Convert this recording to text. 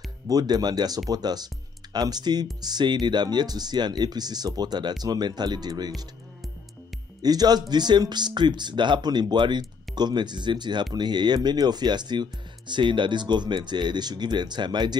Both them and their supporters. I'm still saying it, I'm yet to see an APC supporter that's not mentally deranged. It's just the same script that happened in Buhari government is the same thing happening here. Yeah, many of you are still saying that this government, they should give them time. My dear.